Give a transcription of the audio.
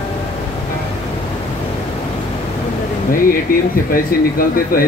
भाई एटीएम से पैसे निकलते तो।